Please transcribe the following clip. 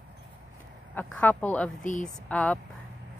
A couple of these up.